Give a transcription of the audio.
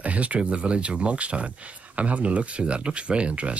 A history of the village of Monkstown. I'm having a look through that. It looks very interesting.